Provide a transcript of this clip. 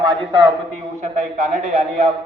माजी सभापती उषाताई कानडे आणि या.